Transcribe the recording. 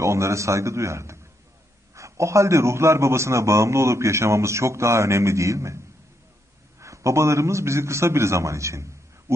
Onlara saygı duyardık. O halde ruhlar babasına bağımlı olup yaşamamız çok daha önemli değil mi? Babalarımız bizi kısa bir zaman için,